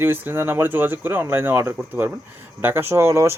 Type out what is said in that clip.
স্ক্রিনের নাম্বারে যোগাযোগ করে অনলাইনে অর্ডার করতে পারবেন। ঢাকা সহ অল ওভার।